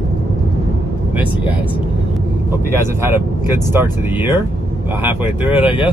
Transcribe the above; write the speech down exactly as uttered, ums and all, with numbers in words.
Miss you guys. Hope you guys have had a good start to the year. About halfway through it, I guess.